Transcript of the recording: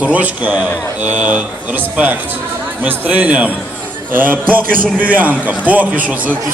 Сорочка, респект майстриням. Поки що львів'янкам, поки що.